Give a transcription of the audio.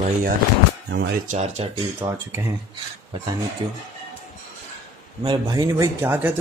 भाई यार हमारे चार चार टीवी तो आ चुके हैं, पता नहीं क्यों। मेरे भाई ने भाई क्या क्या तो।